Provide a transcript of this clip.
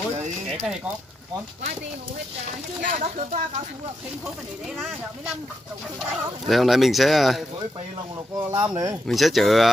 Đây, hôm nay mình sẽ chở.